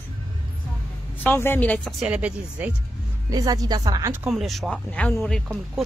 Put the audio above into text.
120 mille. تسقسي على بديل الزيت. Les Adidas راه عندكم le choix. نعاود نوري لكم.